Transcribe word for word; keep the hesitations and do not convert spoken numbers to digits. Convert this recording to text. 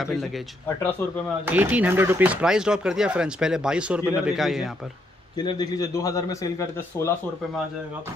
Luggage अठारह सौ रुपये में आ जाएगा। Eighteen hundred rupees price drop कर दिया फ्रेंड्स, पहले बाईस सौ रुपये में बिका है यहाँ पर। किलर देख लीजिए, दो हज़ार में सेल करते हैं, सोलह सौ रुपये में आ जाएगा।